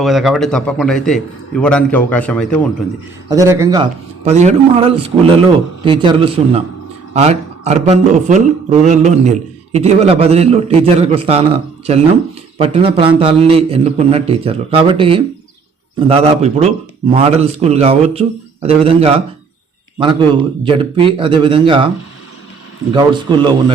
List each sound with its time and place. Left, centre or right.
0.0 s a man's voice: centre
3.2 s a man's voice: centre